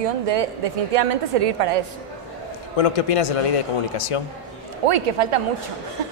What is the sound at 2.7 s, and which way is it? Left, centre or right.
A man's voice, left.